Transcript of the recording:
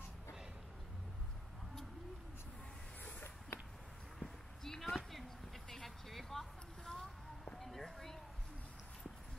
Do you know if they have cherry blossoms at all in the spring?